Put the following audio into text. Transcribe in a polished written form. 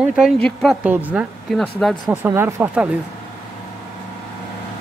Então eu indico para todos, né? Aqui na cidade de São Funcionário, Fortaleza.